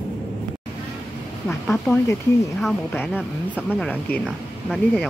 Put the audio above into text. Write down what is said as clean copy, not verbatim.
嗱，八邦嘅天然酵母餅咧，50蚊有兩件啊！嗱，呢隻又。